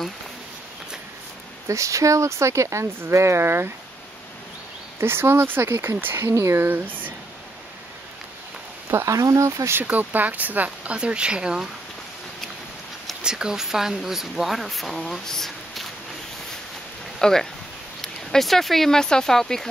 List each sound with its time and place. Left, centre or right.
1.7 s speech: right
3.0 s speech: right
5.0 s speech: right
6.2 s speech: right
6.7 s speech: right
8.9 s speech: right
9.8 s speech: right; by 11.7 s centre
13.2 s speech: centre
17.2 s speech: centre